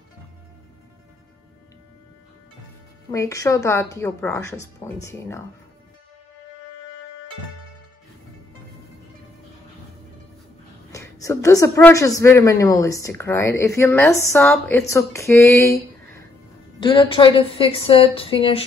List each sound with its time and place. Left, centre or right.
3.1 s speech: centre
10.9 s speech: centre
16.8 s a woman's voice: centre